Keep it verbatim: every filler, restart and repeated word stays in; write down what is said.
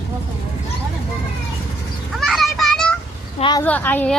હા, જો આ.